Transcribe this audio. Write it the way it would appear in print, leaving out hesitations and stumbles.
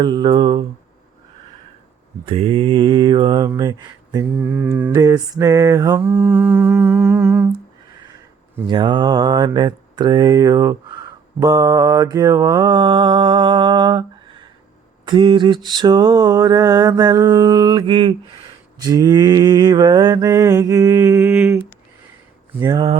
ദൈവമേ നിന്റെ സ്നേഹം, ഞാൻ എത്രയോ ഭാഗ്യവാ. തിരുച്ചോര നൽകി ജീവനേകി ഞാൻ.